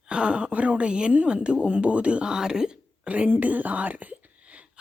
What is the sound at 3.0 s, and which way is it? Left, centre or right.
Speech, right.